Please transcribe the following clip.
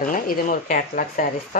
இதுவும் ஒரு கேட்லாக் சாரீஸ் தான்.